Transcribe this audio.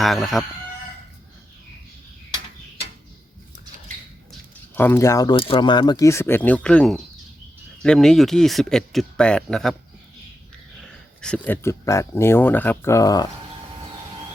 างนะครับ ความยาวโดยประมาณเมื่อกี้ 11 นิ้วครึ่ง เล่มนี้อยู่ที่ 11.8 นะครับ 11.8 นิ้วนะครับก็